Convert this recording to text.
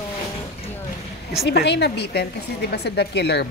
Yun. Di ba kayo nabitin? Kasi di ba sa The Killer